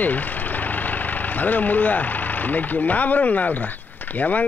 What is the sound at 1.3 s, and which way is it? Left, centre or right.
Speech, left.